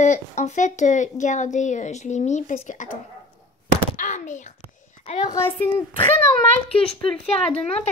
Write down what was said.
En fait, regardez, je l'ai mis parce que... Attends. Ah merde. Alors, c'est très normal que je peux le faire à deux mains.